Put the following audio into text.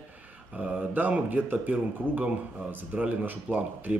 Да, мы где-то первым кругом задрали нашу планку.